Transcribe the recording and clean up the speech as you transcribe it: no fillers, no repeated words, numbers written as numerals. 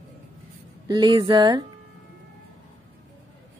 Laser.